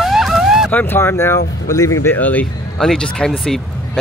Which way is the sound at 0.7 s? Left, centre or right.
Left.